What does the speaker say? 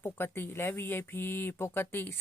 ปกติและ VIP ปกติ